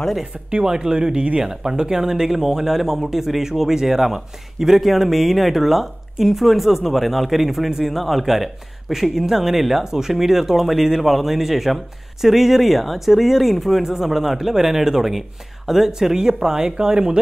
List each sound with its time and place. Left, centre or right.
0.7 s speech: centre
1.4 s speech: centre
16.6 s speech: right